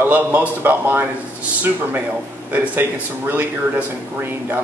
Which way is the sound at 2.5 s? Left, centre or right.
Right.